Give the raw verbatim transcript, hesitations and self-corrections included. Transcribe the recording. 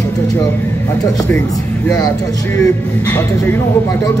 I touch her, I touch things. Yeah, I touch you. I touch her. You know what my doctor